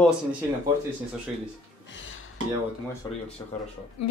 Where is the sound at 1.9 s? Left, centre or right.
Left.